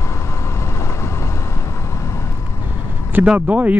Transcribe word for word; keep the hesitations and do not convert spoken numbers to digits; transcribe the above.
O que dá dó é isso.